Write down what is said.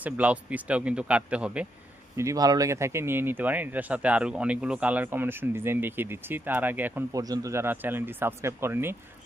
Blouse পিসটাও কিন্তু কাটতে হবে। যদি ভালো লেগে থাকে নিয়ে নিতে পারেন। এটার সাথে আরও অনেকগুলো colour combination design দেখিয়ে দিচ্ছি। তার আগে এখন পর্যন্ত যারা চ্যানেলটি সাবস্ক্রাইব করেননি,